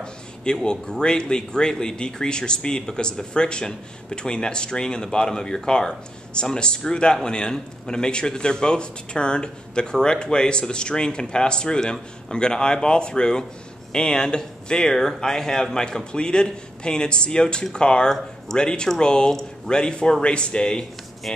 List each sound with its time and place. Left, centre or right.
0.0 s speech: centre